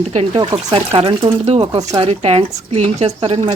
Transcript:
ఎందుకంటే ఒక్కొక్కసారి కరెంట్ ఉండదు, ఒక్కొక్కసారి ట్యాంక్స్ క్లీన్ చేస్తారని.